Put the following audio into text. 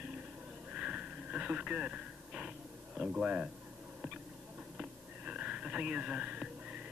This was good. I'm glad. The thing is,